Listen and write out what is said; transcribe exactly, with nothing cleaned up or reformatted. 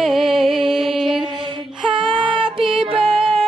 Happy birthday.